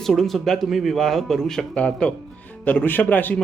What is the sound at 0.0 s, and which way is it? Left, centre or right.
Speech, centre.